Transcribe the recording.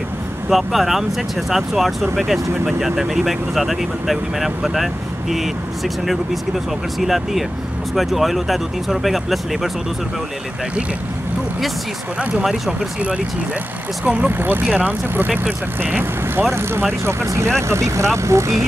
तो आपका आराम से 600-700 800 रुपये का एस्टिमेट बन जाता है। मेरी बाइक में तो ज़्यादा का ही बनता है, क्योंकि मैंने आपको बताया कि 600 रुपीज़ की तो शॉकर सील आती है, उसके बाद जो ऑयल होता है 200-300 रुपये का, प्लस लेबर 100-200 रुपये वो ले लेता है, ठीक है। तो इस चीज़ को ना, जो हमारी शॉकर सील वाली चीज़ है, इसको हम लोग बहुत ही आराम से प्रोटेक्ट कर सकते हैं और जो हमारी शॉकर सील है ना, कभी ख़राब होगी ही।